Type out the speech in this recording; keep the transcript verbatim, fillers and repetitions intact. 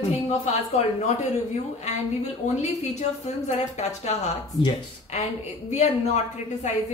Thing of ours called Not a Review, and we will only feature films that have touched our hearts. Yes. And we are not criticizing.